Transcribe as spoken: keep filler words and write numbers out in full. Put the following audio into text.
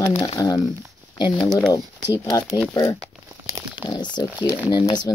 On the, um, in the little teapot paper. That is so cute. And then this one.